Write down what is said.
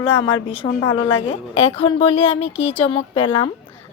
আমার ভীষণ ভালো লাগে। এখন বলি আমি কি চমক পেলাম।